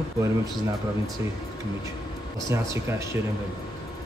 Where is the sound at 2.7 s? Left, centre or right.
Centre.